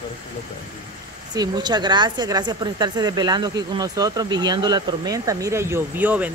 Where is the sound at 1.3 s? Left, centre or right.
Centre.